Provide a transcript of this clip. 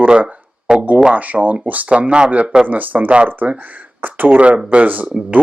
Które ogłasza, on ustanawia pewne standardy, które bez